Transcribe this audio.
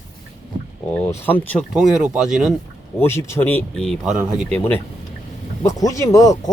삼척 동해로 빠지는 50천이 발원하기 때문에 뭐 굳이 뭐.